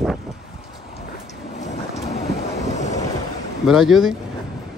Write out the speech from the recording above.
¿Verdad, Judy?